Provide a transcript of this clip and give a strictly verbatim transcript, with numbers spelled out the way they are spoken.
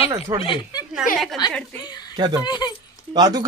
ना छोड़ दे। ना मैं कौन छोड़ती। क्या तो आ तू।